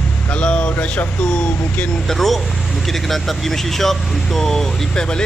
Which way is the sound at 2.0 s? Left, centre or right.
Centre.